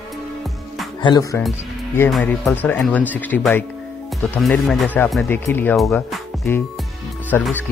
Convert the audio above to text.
Hello friends, ये है मेरी पल्सर N160 bike. तो थंबनेल में जैसे आपने देख ही लिया होगा कि सर्विस की।